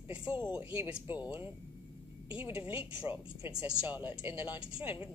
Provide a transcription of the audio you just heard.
Before he was born, he would have leapfrogged Princess Charlotte in the line to the throne, wouldn't